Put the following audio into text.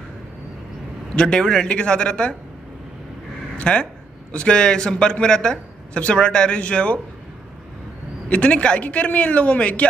जो David Headley के साथ रहता है, उसके संपर्क में रहता है, सबसे बड़ा टेररिस्ट जो है वो। इतनी काय की गर्मी है इन लोगों में। क्या?